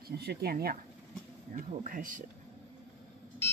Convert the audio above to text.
显示电量，然后开始。